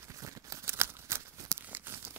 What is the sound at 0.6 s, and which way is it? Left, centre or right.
Scissors, right.